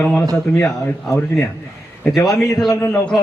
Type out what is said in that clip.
मला सुद्धा तुम्ही आवर्जून या. जेव्हा मी इथं लागलो नौका.